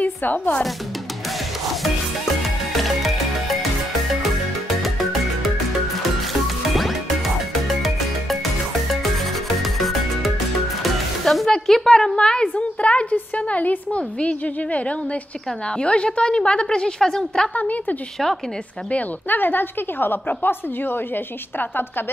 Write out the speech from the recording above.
E só bora! Estamos aqui para mais um tradicionalíssimo vídeo de verão neste canal. E hoje eu tô animada pra gente fazer um tratamento de choque nesse cabelo. Na verdade, o que que rola? A proposta de hoje é a gente tratar do cabelo.